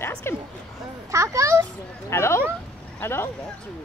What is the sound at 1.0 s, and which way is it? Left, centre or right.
Speech, right.